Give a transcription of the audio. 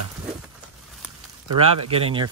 The rabbit getting your